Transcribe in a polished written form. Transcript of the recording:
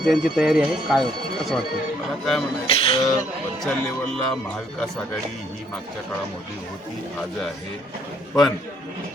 त्यांची तयारी आहे, काय कसं वाटतं? मला काय म्हणायचं, वरच्या लेवलला महाविकास आघाडी ही मागच्या काळामध्ये होती, आज आहे, पण.